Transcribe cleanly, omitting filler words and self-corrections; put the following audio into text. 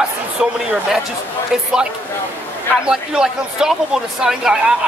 I've seen so many of your matches. It's like, you're like unstoppable to sign guy.